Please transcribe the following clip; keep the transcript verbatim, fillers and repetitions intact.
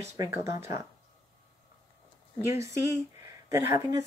Sprinkled on top. You see that having a